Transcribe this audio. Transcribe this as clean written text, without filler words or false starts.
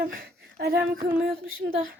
Alarmı kurmayı unutmuşum da.